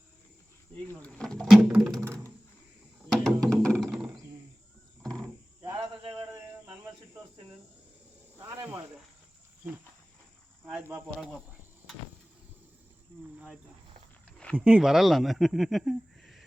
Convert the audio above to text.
ಈಗ ನೋಡಿ. ಏನು? ಯಾರ ಹತ್ರ ಜಗಳ ಆಡಿದೆ? ನನ್ನ ಮೇಲೆ ಸಿಟ್ಟು ತೋರಿಸ್ತೀನಿ ನೀನು. ನಾನೇ ಮಾಡಿದೆ. ಆಯ್ತು ಬಾಪ, ಹೊರಗೆ ಬಾಪ. ಆಯ್ತು. ಬರಲ್ಲ ನಾನು.